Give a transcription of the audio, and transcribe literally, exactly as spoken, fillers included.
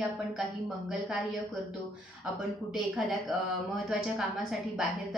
आपण काही मंगल कार्य करतो, आपण कुठे एखाद्या महत्त्वाच्या कामासाठी बाहेर.